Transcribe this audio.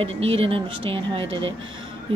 You didn't understand how I did it, you